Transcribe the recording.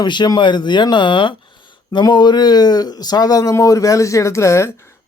விஷயமா இருந்தது. ஏன்னா நம்ம ஒரு சாதாரணமாக ஒரு வேலை செய்கிற இடத்துல.